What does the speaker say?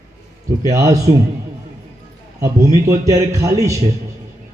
તો કે આ શું? આ ભૂમિ તો અત્યારે ખાલી છે.